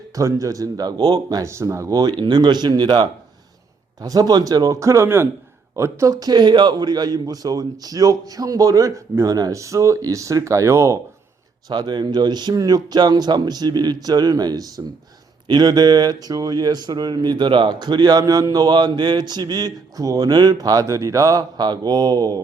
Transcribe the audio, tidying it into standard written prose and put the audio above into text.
던져진다고 말씀하고 있는 것입니다. 다섯 번째로, 그러면 어떻게 해야 우리가 이 무서운 지옥 형벌을 면할 수 있을까요? 사도행전 16장 31절 말씀. 이르되 주 예수를 믿으라. 그리하면 너와 네 집이 구원을 받으리라 하고.